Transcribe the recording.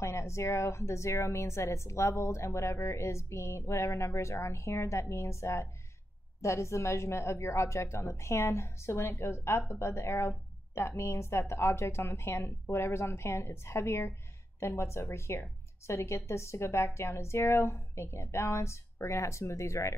Point at 0. The 0 means that it's leveled, and whatever numbers are on here, that means that that is the measurement of your object on the pan. So when it goes up above the arrow, that means that the object on the pan, whatever's on the pan, it's heavier than what's over here. So to get this to go back down to 0, making it balanced, we're going to have to move these riders.